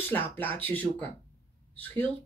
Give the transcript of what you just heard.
Slaapplaatsje zoeken.